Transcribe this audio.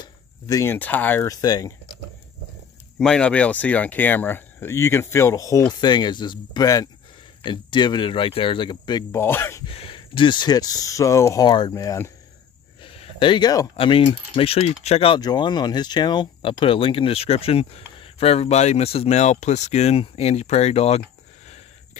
The entire thing. You might not be able to see it on camera. You can feel the whole thing is just bent and divoted right there. It's like a big ball. Just hits so hard, man. There you go. I mean, make sure you check out John on his channel. I'll put a link in the description for everybody. Mrs. Mel, Pliskin, Andy Prairie Dog.